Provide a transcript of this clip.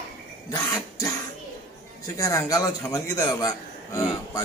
Nggak ada. Sekarang kalau zaman kita, Pak, Pak.